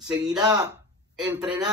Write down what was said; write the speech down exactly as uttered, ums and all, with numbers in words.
Seguirá entrenando.